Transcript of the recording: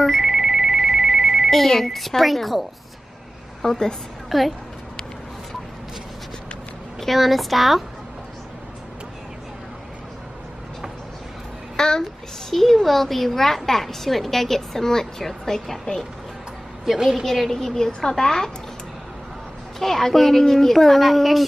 And sprinkles. Hold this. Okay. Carolina style. She will be right back. She went to go get some lunch real quick, I think. Do you want me to get her to give you a call back? Okay, I'll get her to give you a call back. Here.